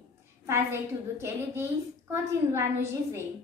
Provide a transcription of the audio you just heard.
Fazei tudo o que ele diz, continua a nos dizer.